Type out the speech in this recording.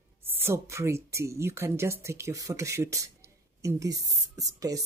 So pretty. You can just take your photo shoot in this space.